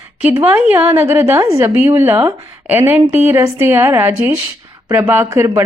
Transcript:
ಕಿದ್ವಾಯಿಯ ನಗರದ ಜಬೀವುಲ್ಲಾ, ಎನ್ಎನ್ಟಿ ರಸ್ತೆಯ ರಾಜೇಶ್ ಪ್ರಭಾಕರ್.